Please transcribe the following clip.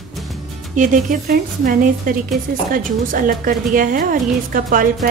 ये देखिए फ्रेंड्स, मैंने इस तरीके से इसका जूस अलग कर दिया है और ये इसका पल्प है।